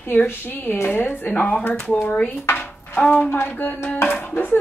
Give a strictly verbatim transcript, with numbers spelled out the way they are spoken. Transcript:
Here she is in all her glory. Oh my goodness. This is